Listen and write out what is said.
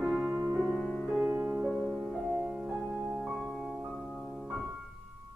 (no speech)